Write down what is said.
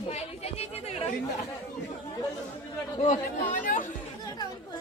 ഓ.